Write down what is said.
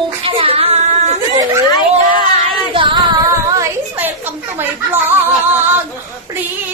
Anak! Hi guys! Welcome to my vlog! Please!